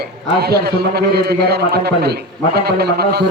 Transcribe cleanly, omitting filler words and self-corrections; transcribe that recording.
ఆచార్య సుమన్ రెడ్డి గారు, మఠంపల్లి మండలం.